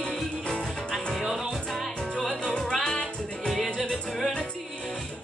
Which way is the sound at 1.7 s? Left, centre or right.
Centre.